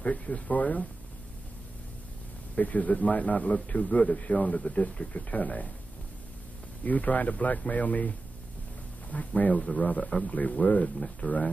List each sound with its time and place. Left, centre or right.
0.0 s a man's voice: left
2.6 s a man's voice: left
6.8 s a man's voice: left
9.1 s a man's voice: left
10.0 s speech: left
10.3 s a man's voice: left